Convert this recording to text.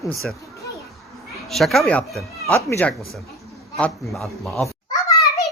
Mısın? Şaka mı yaptın? Atmayacak mısın? Atma atma.